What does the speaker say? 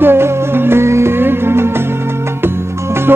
Dertliyim.